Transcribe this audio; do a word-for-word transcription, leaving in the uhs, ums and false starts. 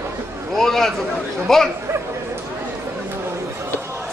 So, also, come on.